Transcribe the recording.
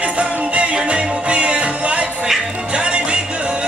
Someday your name will be in lights, saying, Johnny B. Goode.